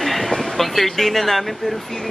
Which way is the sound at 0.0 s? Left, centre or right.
Centre.